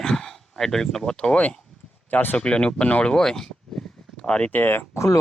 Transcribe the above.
હાઇડ્રોલિકનો પોથો હોય, 400 કિલોની ઉપરનો હળ હોય તો આ રીતે ખુલ્લું.